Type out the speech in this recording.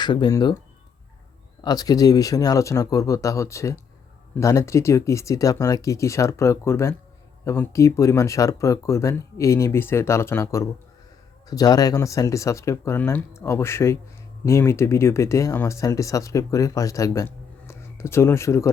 দর্শকবৃন্দ, আজকে যে বিষয় নিয়ে আলোচনা করব তা হচ্ছে ধানের তৃতীয় কিস্তিতে আপনারা কি কি সার প্রয়োগ করবেন এবং কি পরিমাণ সার প্রয়োগ করবেন এই নিয়ে বিস্তারিত আলোচনা করব। তো যারা এখনও চ্যানেলটি সাবস্ক্রাইব করেন নাই, অবশ্যই নিয়মিত ভিডিও পেতে আমার চ্যানেলটি সাবস্ক্রাইব করে পাশে থাকবেন। তো চলুন শুরু করা।